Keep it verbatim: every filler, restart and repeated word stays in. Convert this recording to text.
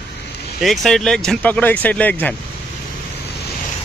एक साइड ला एक जन पकड़ो, एक साइड ला एक जन।